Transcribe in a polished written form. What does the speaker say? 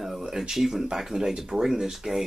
An achievement back in the day to bring this game.